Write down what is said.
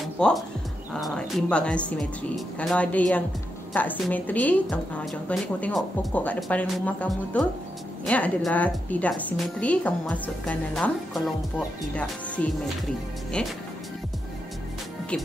Kelompok imbangan simetri. Kalau ada yang tak simetri, contohnya kamu tengok pokok kat depan rumah kamu tu, ya, adalah tidak simetri, kamu masukkan dalam kelompok tidak simetri. Ya. Okey.